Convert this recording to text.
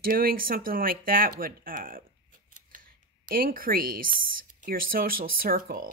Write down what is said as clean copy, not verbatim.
Doing something like that would increase your social circle.